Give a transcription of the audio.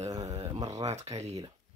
مرات قليله.